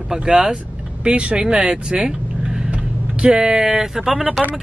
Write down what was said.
Μπαγκάζ, πίσω είναι έτσι. Και θα πάμε να πάρουμε.